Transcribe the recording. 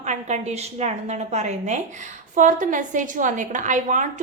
Unconditional ആണെന്നാണ് പറയുന്നത്. Fourth message വന്നേക്കണം, I want to.